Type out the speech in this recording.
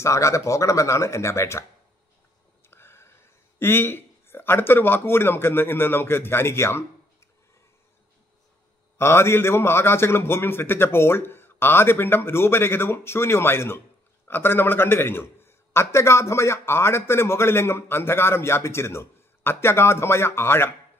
ആകാതെ പോകണമെന്നാണ് എന്റെ അപേക്ഷ. ഈ അടുത്തൊരു വാക്കുകൂടി ഇന്ന് നമുക്ക് ധ്യാനിക്കാം. ആദിയിൽ ദൈവം ആകാശങ്ങളും ഭൂമിയും സൃഷ്ടിച്ചപ്പോൾ ആദ്യ പിണ്ഡം രൂപരഹിതവും ശൂന്യവുമായിരുന്നു. അത്രയും നമ്മൾ കണ്ടു കഴിഞ്ഞു. അത്യഗാധമായ ആഴത്തിന് മുകളിലെങ്ങും അന്ധകാരം വ്യാപിച്ചിരുന്നു. അത്യഗാധമായ ആഴം.